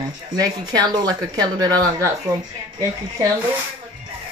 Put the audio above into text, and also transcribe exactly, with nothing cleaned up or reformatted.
Yankee Candle, like a candle that I done got from Yankee Candle.